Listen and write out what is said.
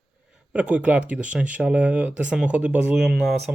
Brakuje klatki do szczęścia, ale te samochody bazują na